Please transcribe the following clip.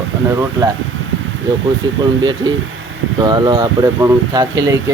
અને રોટલા. જો ખુશી પણ બેઠી, તો હાલો આપણે પણ ચાખી લઈ.